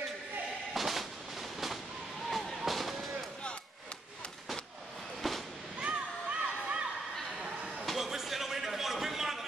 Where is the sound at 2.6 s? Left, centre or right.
Centre.